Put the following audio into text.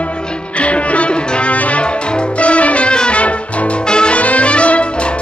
(no speech)